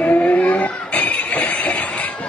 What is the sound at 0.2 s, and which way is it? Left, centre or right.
Vehicle, left.